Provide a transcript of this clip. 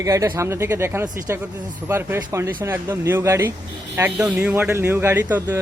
এই গাড়িটা সামনে থেকে দেখানোর চেষ্টা করতেছি, super fresh condition, একদম নিউ গাড়ি, একদম new model new গাড়ি। তো।